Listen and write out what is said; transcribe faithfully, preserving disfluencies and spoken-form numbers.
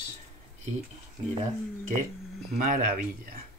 Y mirad qué maravilla.